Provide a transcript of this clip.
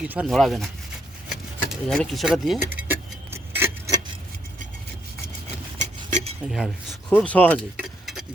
কিছু আর নড়াবে না। এইভাবে কিছুটা দিয়ে এইভাবে খুব সহজে।